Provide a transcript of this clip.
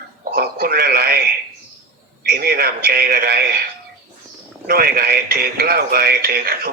ขอบคุณหลายๆ ที่มีน้ำใจก็ได้ น้อยก็ให้ถืก ลาวก็ให้ถืก